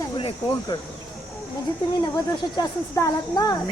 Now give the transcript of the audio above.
नाही, कोण करतो? म्हणजे तुम्ही 90 वर्षाचे असून सुद्धा आलात ना.